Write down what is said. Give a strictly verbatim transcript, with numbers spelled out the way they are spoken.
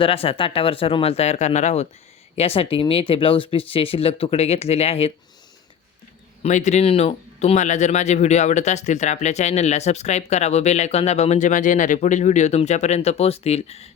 असा ताटावरचा रुमाल तयार करणार आहोत. यासाठी मी येथे ब्लाऊज पीसचे शिल्लक तुकडे घेतलेले आहेत. मैत्रिणींनो, तुम्हाला जर माझे व्हिडिओ आवडत असतील तर आपल्या चॅनलला सबस्क्राईब करा व बेल आयकॉन दाबा, म्हणजे माझे येणारे पुढील व्हिडिओ तुमच्यापर्यंत पोहोचतील.